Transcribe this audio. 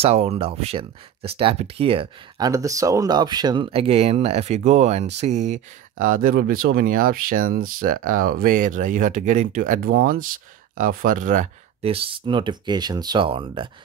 Sound option. Just tap it here. And the sound option, again, if you go and see, there will be so many options where you have to get into advanced for this notification sound.